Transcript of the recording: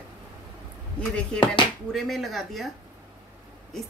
ये देखिए मैंने पूरे में लगा दिया। इस